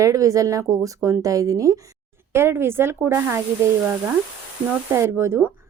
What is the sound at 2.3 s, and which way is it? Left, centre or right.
Speech, right.